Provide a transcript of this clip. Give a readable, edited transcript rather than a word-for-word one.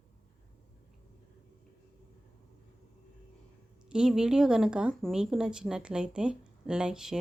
ఈ వీడియో కనుక మీకు నచ్చినట్లయితే లైక్, షేర్.